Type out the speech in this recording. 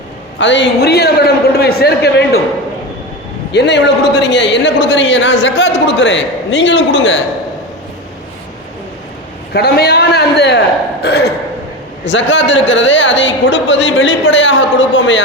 அதை உரிய நபரிடம் கொண்டு போய் சேர்க்க வேண்டும். என்ன இவ்வளவு கொடுக்குறீங்க, என்ன கொடுக்குறீங்க? நான் ஜக்காத் கொடுக்குறேன், நீங்களும் கொடுங்க. கடமையான அந்த ஜக்காத் இருக்கிறதே, அதை கொடுப்பது வெளிப்படையாக கொடுப்போமே.